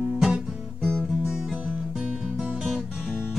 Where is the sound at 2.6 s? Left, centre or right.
Centre.